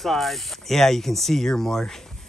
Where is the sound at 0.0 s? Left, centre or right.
Centre.